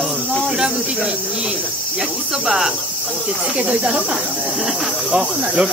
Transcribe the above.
クラブ基金に焼きそばつけといたのか。あ、焼。